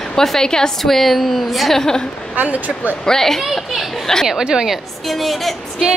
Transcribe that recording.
We're fake ass twins. Yep. I'm the triplet. Right. Yeah, we're doing it. Skinny dip, skinny.